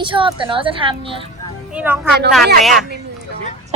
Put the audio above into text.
ชอบแต่น้องจะทำไง นี่น้องทำนานไหมอ่ะ